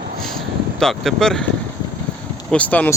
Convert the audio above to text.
Так, тепер по стану.